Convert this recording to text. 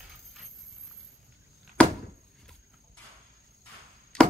(no speech)